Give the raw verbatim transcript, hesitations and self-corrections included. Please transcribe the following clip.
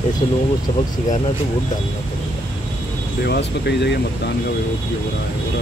ऐसे लोगों को सबक सिखाना तो वोट डालना पड़ेगा। देवास में कई जगह मतदान का विरोध भी हो रहा है और।